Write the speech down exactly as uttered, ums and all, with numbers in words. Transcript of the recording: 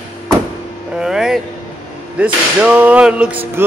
All right. This door looks good.